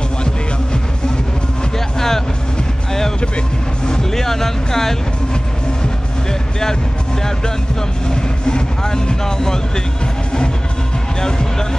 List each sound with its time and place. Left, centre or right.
2.0 s vehicle: centre
3.2 s vehicle: left
4.0 s music: centre
8.1 s speech: left
11.1 s speech: left